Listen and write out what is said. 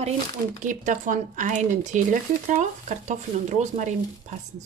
Und gebe davon einen Teelöffel drauf. Kartoffeln und Rosmarin passen.